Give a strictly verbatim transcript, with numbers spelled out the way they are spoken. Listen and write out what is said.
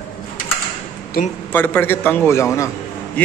तुम पढ़ पढ़ के तंग हो जाओ ना। ये।